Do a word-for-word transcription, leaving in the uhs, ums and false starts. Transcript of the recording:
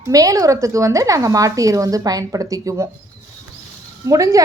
மேல் உரத்துக்கு வந்து நாங்கள் மாட்டு எரு வந்து பயன்படுத்திக்குவோம். முடிஞ்ச.